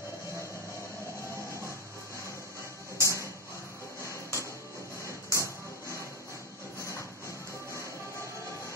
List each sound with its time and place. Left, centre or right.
3.0 s music: left
5.0 s a sound: left
6.8 s music: left